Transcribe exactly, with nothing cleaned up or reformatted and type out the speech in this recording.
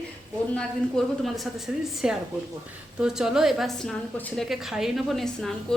অন্য একদিন করবো, তোমাদের সাথে সেদিন শেয়ার করব। তো চলো এবার স্নান ছেলেকে খাইয়ে নেবো, নিয়ে স্নান করবো।